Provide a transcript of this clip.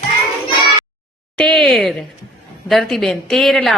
13. ધરતીબેન, 13 લાવો.